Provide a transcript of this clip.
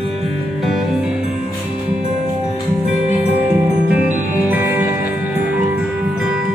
(no speech)